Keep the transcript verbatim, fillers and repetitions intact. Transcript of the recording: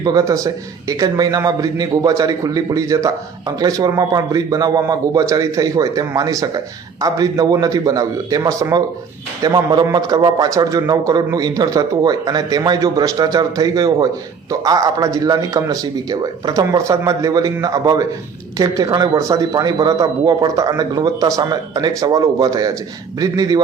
ભગત હશે? એક જ મહિનામાં બ્રિજની ગોબાચારી ખુલ્લી પડી જતા અંકલેશ્વરમાં પણ બ્રિજ બનાવવામાં ગોબાચારી થઈ હોય તેમ માની શકાય. આ બ્રિજ નવો નથી બનાવ્યો, તેમાં સમ તેમાં મરમ્મત કરવા પાછળ જો નવ કરોડનું ઈંધણ થતું હોય અને તેમાંય જો ભ્રષ્ટાચાર થઈ ગયો હોય તો આ આપણા જિલ્લાની કમનસીબી કહેવાય. પ્રથમ વરસાદમાં જ લેવલિંગના અભાવે ઠેક ઠેકાણે વરસાદી પાણી ભરાતા, ભૂવા પડતા અને ગુણવત્તા સામે અનેક સવાલો ઊભા થયા છે. બ્રિજની દિવાલ.